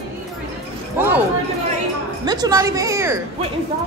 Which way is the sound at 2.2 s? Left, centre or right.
Centre.